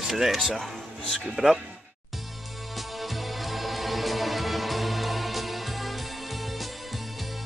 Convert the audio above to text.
Today, so scoop it up.